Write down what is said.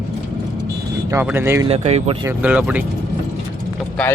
તો આપણે નવી નખાવી પડશે ગલપડી. તો કાલે.